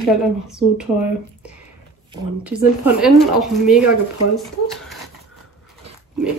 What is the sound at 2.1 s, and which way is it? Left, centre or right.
Speech, centre.